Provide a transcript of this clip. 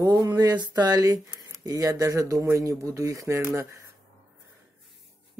Огромные стали. И я даже думаю, не буду их, наверное,